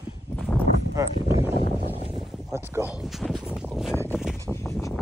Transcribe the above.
All right, let's go. Go back.